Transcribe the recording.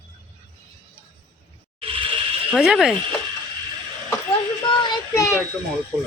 হয়ে যাবে? একদম অল্প।